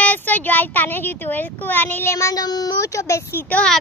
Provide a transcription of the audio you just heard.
Soy yo, Aitana, youtuber cubana, y le mando muchos besitos a